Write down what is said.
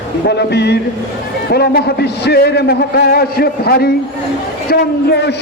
বলবীর বল মহাবিশ্বের মহাকাশ ভারী, চন্দ্র।